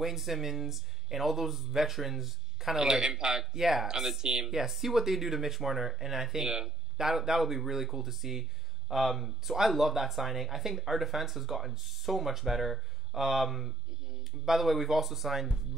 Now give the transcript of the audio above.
Wayne Simmonds and all those veterans kind of like And their impact on the team. Yeah, see what they do to Mitch Marner, and I think that'll be really cool to see. So I love that signing. I think our defense has gotten so much better. By the way, we've also signed